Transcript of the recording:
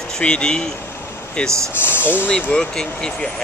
3D is only working if you